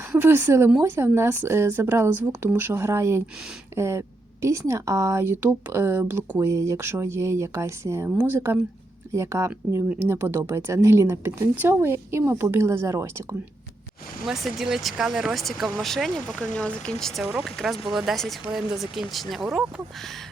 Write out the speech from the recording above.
Веселимося, в нас забрало звук, тому що грає пісня, а YouTube блокує, якщо є якась музика, яка не подобається. Ангеліна підтанцьовує, і ми побігли за Ростіком. Ми сиділи, чекали Ростіка в машині, поки в нього закінчиться урок. Якраз було 10 хвилин до закінчення уроку.